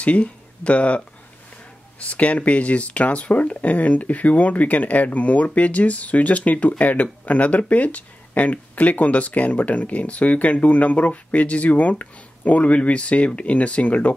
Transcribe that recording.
See, the scan page is transferred, and if you want we can add more pages. So you just need to add another page and click on the scan button again. So you can do number of pages you want, all will be saved in a single document.